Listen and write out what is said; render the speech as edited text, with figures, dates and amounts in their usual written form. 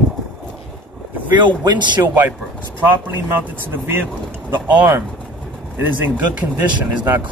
The rear windshield wiper is properly mounted to the vehicle. The arm, it is in good condition, it's not